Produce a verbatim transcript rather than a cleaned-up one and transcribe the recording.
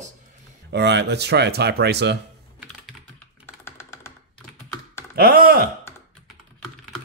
All right, let's try a type racer. Ah!